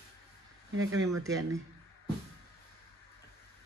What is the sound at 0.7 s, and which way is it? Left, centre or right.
Speech, right.